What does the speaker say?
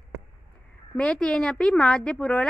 මේ තියෙන්නේ අපි මාධ්‍ය පුරවලා.